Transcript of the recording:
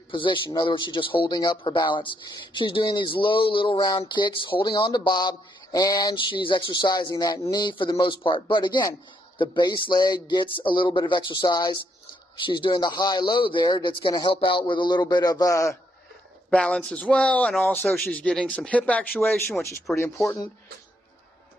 Position. In other words, she's just holding up her balance. She's doing these low little round kicks, holding on to Bob, and she's exercising that knee for the most part. But again, the base leg gets a little bit of exercise. She's doing the high-low there that's going to help out with a little bit of balance as well. And also she's getting some hip actuation, which is pretty important.